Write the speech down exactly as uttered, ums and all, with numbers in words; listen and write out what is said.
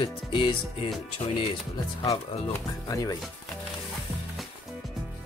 It is in Chinese, but let's have a look anyway.